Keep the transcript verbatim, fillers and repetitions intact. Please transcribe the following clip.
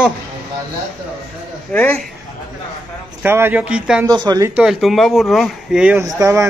Ojalá trabajara. ¿Eh? Estaba yo quitando solito el tumbaburro y ellos estaban.